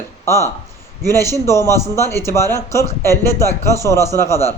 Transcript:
A. Güneşin doğmasından itibaren 40-50 dakika sonrasına kadar.